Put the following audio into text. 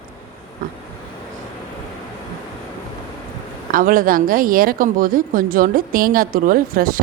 அவ்வளோதாங்க. இறக்கும்போது கொஞ்சோண்டு தேங்காய் துருவல் ஃப்ரெஷ்ஷாக.